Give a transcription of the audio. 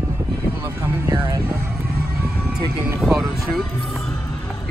People love coming here and taking photo shoots.